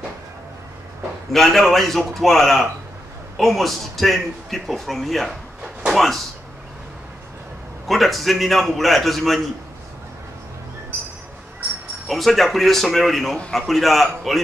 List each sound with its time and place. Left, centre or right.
1.3 s a man's voice: centre
5.6 s a sound: centre
5.9 s a man's voice: centre
7.9 s a man's voice: centre
12.1 s a man's voice: centre